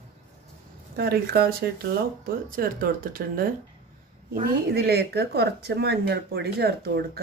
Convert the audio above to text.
കറിക്ക് ആവശ്യമായിട്ടുള്ള ഉപ്പ് ചേർത്ത് കൊടുത്തിട്ടുണ്ട്. ഇനി ഇതിലേക്ക് കുറച്ച് മഞ്ഞൾപ്പൊടി ചേർത്ത് കൊടുക്കുക.